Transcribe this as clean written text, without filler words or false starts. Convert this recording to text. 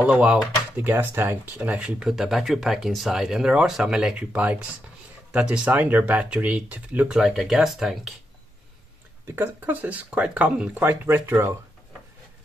Hollow out the gas tank and actually put a battery pack inside. And there are some electric bikes that design their battery to look like a gas tank, because it's quite common, quite retro.